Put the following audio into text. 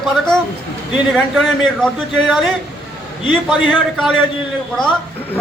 పథకం దీన్ని వెంటనే మీరు రద్దు చేయాలి. ఈ 17 కాలేజీలను కూడా.